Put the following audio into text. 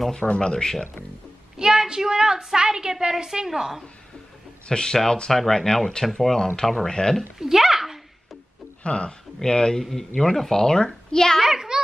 For a mothership. Yeah, and she went outside to get better signal. So she's outside right now with tinfoil on top of her head? Yeah. Huh. Yeah, you want to go follow her? Yeah. Yeah, come on.